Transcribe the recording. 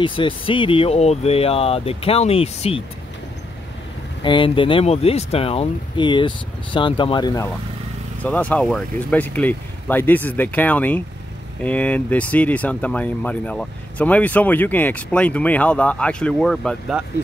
It's a city or the county seat, and the name of this town is Santa Marinella. So that's how it works. It's basically like this is the county and the city Santa Marinella. So maybe some of you can explain to me how that actually works, but that is